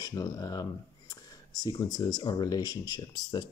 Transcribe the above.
Sequences or relationships that